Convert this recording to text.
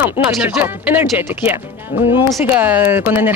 No, not hip hop. Energetic, yeah. Música con energía.